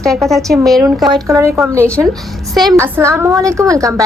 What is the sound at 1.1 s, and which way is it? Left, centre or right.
A woman's voice, centre.